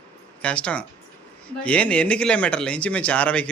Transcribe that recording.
కష్టం. ఏంది ఎన్ని కిలోమీటర్లు? ఇంచుమించు 60.